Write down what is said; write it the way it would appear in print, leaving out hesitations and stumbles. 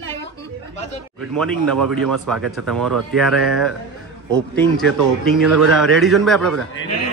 Good morning, નવા વિડીયોમાં સ્વાગત છે તમારું. અત્યારે ઓપનિંગ છે, તો ઓપનિંગની અંદર બધા રેડી છો ને ભાઈ આપણે બધા?